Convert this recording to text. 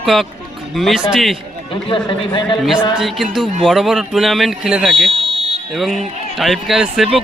মিষ্টি মিষ্টি কিন্তু বড় বড় টুর্নামেন্ট খেলে থাকে এবং টাইপকারের সেভও।